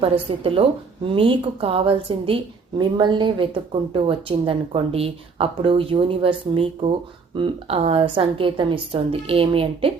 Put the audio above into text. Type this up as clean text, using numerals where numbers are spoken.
పరిస్థితిలో మీకు కావాల్సింది మిమ్మల్నే వెతుక్కుంటూ వచ్చిందనుకోండి, అప్పుడు యూనివర్స్ మీకు సంకేతం ఇస్తుంది. ఏమి అంటే,